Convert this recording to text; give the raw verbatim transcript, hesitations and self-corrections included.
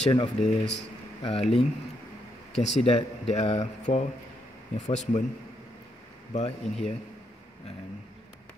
Of this uh, link, you can see that there are four reinforcement bar in here, and.